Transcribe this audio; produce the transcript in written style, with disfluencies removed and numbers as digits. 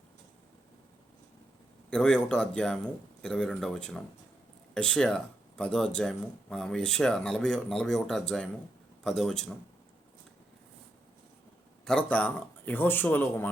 21వ అధ్యాయము 22వ వచనం, యెషయా 10వ అధ్యాయము, యెషయా 41వ అధ్యాయము 10వ వచనం. తర్వాత యెహోషువలో ఒక మాట.